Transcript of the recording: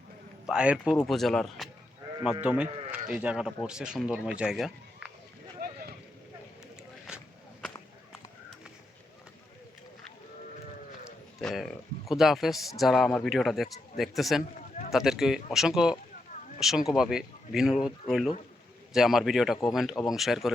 তাহিরপুর উপজেলার মাধ্যমে এই জায়গাটা পড়ছে, সুন্দরময় জায়গা। খুদা হাফেজ। যারা আমার ভিডিওটা দেখতেছেন তাদেরকে অসংখ্য অসংখ্যভাবে বিনোদ রইল যে আমার ভিডিওটা কমেন্ট এবং শেয়ার করে।